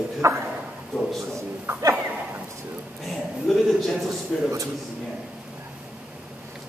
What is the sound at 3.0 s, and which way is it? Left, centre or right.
A man's voice, centre.